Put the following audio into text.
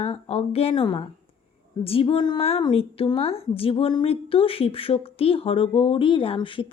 অজ্ঞানমা, জীবন মা, মৃত্যুমা, জীবন মৃত্যু, শিবশক্তি, হরগৌরী, রামসীতা।